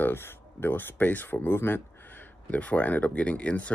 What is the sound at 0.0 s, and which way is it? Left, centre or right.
Speech, left.